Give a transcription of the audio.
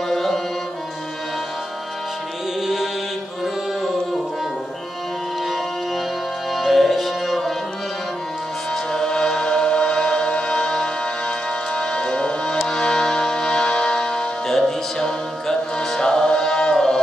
Shri Guru Vaishnavamscha. Om Dadishankatushara.